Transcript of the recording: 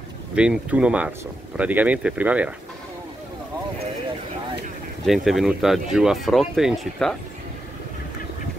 21 marzo, praticamente primavera. Gente è venuta giù a frotte in città.